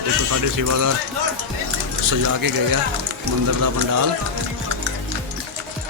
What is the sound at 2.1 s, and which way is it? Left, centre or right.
Speech, right.